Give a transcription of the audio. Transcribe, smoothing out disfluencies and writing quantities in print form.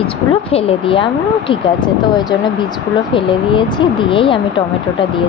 বীজগুলো ফেলে দিই। আমি ঠিক আছে, তো ওই জন্য বীজগুলো ফেলে দিয়েছি, দিয়েই আমি টমেটোটা দিয়ে।